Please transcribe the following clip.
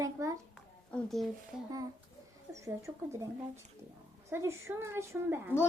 Renk var. Ama diğeri de. Ha. Of ya, çok kötü renkler çıktı ya. Sadece şunu ve şunu beğendim. Bu.